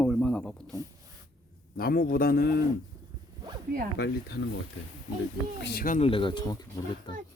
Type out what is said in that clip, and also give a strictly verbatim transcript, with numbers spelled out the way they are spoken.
얼마나 가 보통? 나무보다는 빨리 타는 것 같아. 근데 그 시간을 내가 정확히 모르겠다.